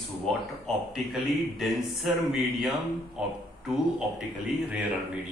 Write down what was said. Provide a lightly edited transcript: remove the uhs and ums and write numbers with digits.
What? Optically denser medium to optically rarer medium.